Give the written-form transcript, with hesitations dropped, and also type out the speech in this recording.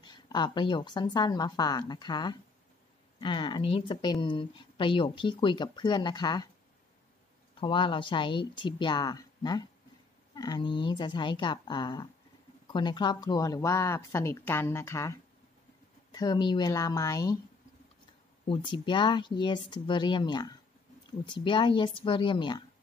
ประโยคสั้นๆมาฝากนะคะ อันนี้จะเป็นประโยคที่คุยกับเพื่อนนะคะ เพราะว่าเราใช้ тебя นะ อันนี้จะใช้กับคนในครอบครัวหรือว่าสนิทกันนะคะ เธอมีเวลาไหม У тебя есть время? У тебя есть время?